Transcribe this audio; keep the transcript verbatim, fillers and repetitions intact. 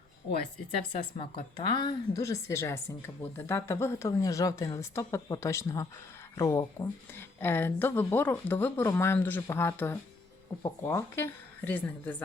Ось, і ця вся смакота дуже свіжесенька буде. Дата виготовлення жовтень-листопад поточного року. До вибору, до вибору маємо дуже багато упаковки різних дизайнів.